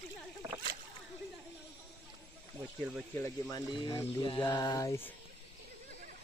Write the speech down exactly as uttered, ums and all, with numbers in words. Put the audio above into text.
Bocil-bocil lagi mandi. Mandi guys.